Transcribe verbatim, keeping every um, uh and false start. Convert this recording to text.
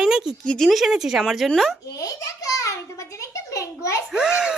তাই নাকি? কি জিনিস এনেছিস আমার জন্য? এই দেখো, আমি তোমার জন্য একটা ম্যাঙ্গো।